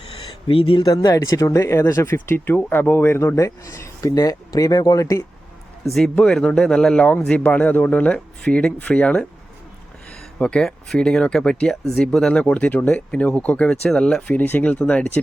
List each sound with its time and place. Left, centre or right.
0.9 s speech: left
1.5 s speech: left
2.2 s speech: left
3.3 s speech: left
6.0 s speech: centre
10.3 s speech: centre
12.3 s speech: left
14.2 s speech: left
14.4 s speech: left
14.7 s speech: left